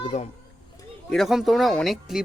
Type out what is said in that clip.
একদম। এরকম তোমরা অনেক ক্লিপ।